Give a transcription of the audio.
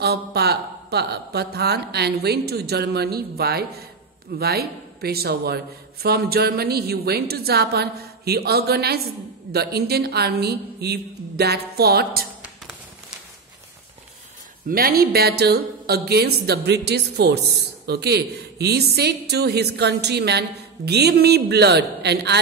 Of Pathan and went to Germany by Peshawar. From Germany, he went to Japan. He organized the Indian army that fought many battles against the British force. Okay, he said to his countrymen, "Give me blood and I